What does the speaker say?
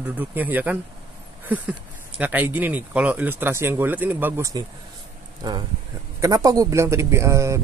Duduknya ya kan. Nggak kayak gini nih. Kalau ilustrasi yang gue lihat ini bagus nih. Nah, kenapa gue bilang tadi?